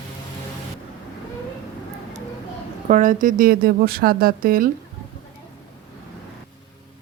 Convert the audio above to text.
কড়াইতে দিয়ে দেব সাদা তেল।